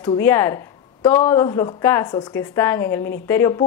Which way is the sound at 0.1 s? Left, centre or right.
Centre.